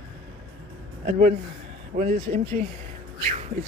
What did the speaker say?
And when it's empty, it's